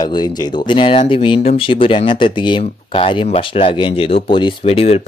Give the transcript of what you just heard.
ചെയ്തു. 17-ാം തീയതി വീണ്ടും ഷിബു രംഗത്തെത്തുകയും കാര്യം വഷളാകുകയും ചെയ്തു. പോലീസ് വെടിവെപ്പ്.